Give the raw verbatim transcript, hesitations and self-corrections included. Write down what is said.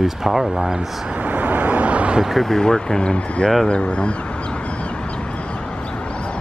These power lines, they could be working in together with them.